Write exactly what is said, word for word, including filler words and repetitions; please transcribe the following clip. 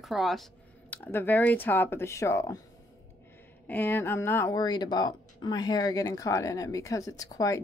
Across the very top of the shawl. And I'm not worried about my hair getting caught in it because it's quite